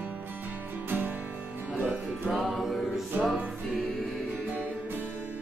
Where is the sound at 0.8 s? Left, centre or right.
Right.